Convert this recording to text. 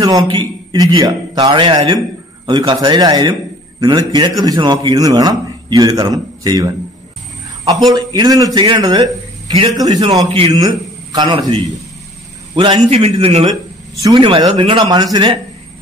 നോക്കി ഇരിക്കുക. താഴെയായാലും ഒരു കസേരയിലായാലും നിങ്ങൾ കിഴക്ക് ദിശ നോക്കി ഇരുന്ന് വേണം ഈ ഒരു കർമ്മം ചെയ്യുവാൻ. അപ്പോൾ ഇനി നിങ്ങൾ ചെയ്യേണ്ടത് കിഴക്ക് ദിശ നോക്കിയിരുന്ന് കണ്ണടച്ചിരിക്കുക. ഒരു 5 മിനിറ്റ് നിങ്ങൾ ശൂന്യമായി, അതായത് നിങ്ങളുടെ മനസ്സിനെ